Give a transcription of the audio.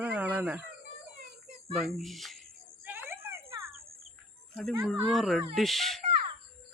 കാണാനാ ഭംഗി. അടി മുഴുവൻ റെഡിഷ്.